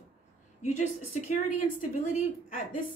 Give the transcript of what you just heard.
You just, security and stability at this.